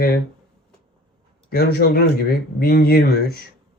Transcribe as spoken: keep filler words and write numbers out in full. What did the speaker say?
Görmüş olduğunuz gibi bin yirmi üç.